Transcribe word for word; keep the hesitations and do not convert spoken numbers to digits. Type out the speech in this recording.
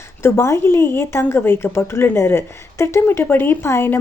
துபாயிலேயே தங்க வைக்கப்பட்டுள்ளனர். திட்டமிட்டபடி பயணம்.